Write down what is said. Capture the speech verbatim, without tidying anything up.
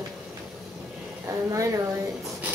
Uh, mine are.